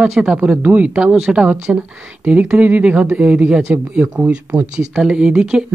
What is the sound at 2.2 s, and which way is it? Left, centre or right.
Speech, right.